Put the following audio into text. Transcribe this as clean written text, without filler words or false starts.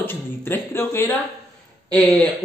83 creo que era.